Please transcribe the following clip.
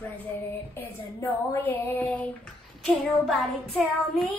President is annoying. Can't nobody tell me.